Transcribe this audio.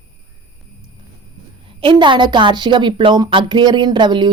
എന്താണ് കാർഷിക വിപ്ലവം, അഗ്രേറിയൻ റവല്യൂഷൻ?